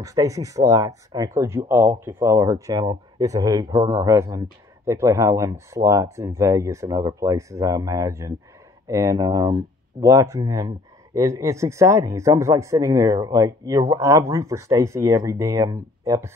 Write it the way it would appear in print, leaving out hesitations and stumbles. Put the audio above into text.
Stacy Slots. I encourage you all to follow her channel. It's a hoot. Her and her husband, they play high limit slots in Vegas and other places, I imagine. And watching them, it's exciting. It's almost like sitting there, like I root for Stacy every damn episode.